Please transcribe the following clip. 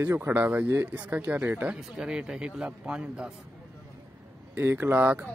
ये जो खड़ा हुआ है, ये इसका क्या रेट है? इसका रेट है 1 लाख 5 10। 1 लाख।